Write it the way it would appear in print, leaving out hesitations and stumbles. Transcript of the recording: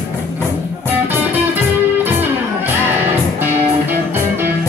(no speech)